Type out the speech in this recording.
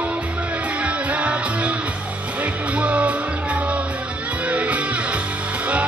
Make it happen, make the world a loving place.